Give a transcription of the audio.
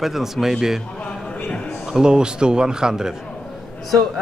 Patents maybe close to 100. So.